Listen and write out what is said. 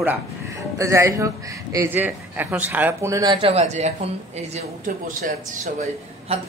তো যাই হোক, এই যে এখন 8:45 বাজে, এখন এই যে উঠে বসে আছে সবাই হাত।